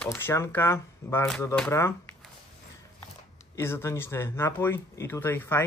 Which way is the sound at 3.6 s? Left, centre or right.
Centre.